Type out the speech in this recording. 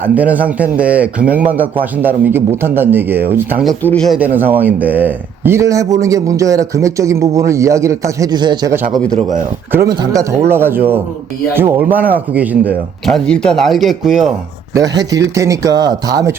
안 되는 상태인데 금액만 갖고 하신다면 이게 못 한다는 얘기예요. 당장 뚫으셔야 되는 상황인데 일을 해보는 게 문제가 아니라 금액적인 부분을 이야기를 딱 해주셔야 제가 작업이 들어가요. 그러면 단가 더 올라가죠. 지금 얼마나 갖고 계신데요? 아, 일단 알겠고요. 내가 해드릴 테니까 다음에.